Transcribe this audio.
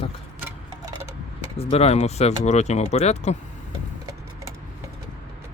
Так. Збираємо все в зворотньому порядку.